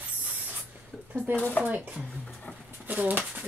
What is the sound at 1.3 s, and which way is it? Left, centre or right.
Speech, left.